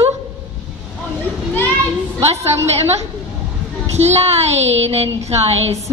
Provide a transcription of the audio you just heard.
Was sagen wir immer? Kleinen Kreis.